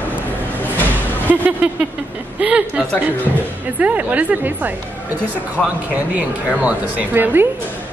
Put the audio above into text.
That's actually really good. Is it? Yeah, what does it taste like? It tastes like cotton candy and caramel at the same time. Really?